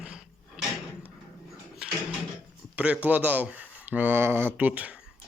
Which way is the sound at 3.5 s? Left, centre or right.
Right.